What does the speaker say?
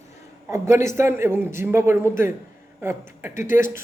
আফগানিস্তান এবং জিম্বাবুয়ের মধ্যে একটি টেস্ট।